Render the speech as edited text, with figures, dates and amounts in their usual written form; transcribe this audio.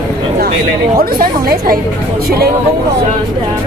我都想同你一齊處理個功課。